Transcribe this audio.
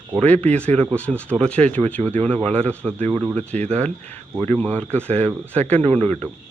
കുറേ PSCയുടെ ക്വസ്റ്റ്യൻസ് തുടർച്ചയായി ചോദിച്ച ചോദ്യമാണ്. വളരെ ശ്രദ്ധയോടുകൂടി ചെയ്താൽ ഒരു മാർക്ക് സെക്കൻഡ് കൊണ്ട് കിട്ടും.